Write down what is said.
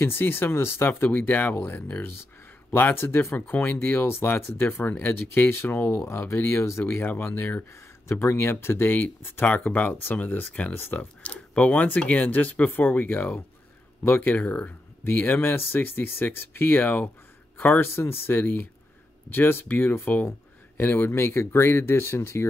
You can see some of the stuff that we dabble in. There's lots of different coin deals, lots of different educational videos that we have on there to bring you up to date, to talk about some of this kind of stuff. But once again, just before we go, look at her. The MS66 PL Carson City, just beautiful, and it would make a great addition to your